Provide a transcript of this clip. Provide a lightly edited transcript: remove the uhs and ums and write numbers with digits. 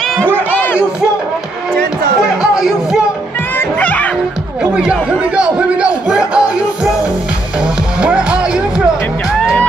Where are you from? Where are you from? Here we go, here we go, here we go. Where are you from? Where are you from?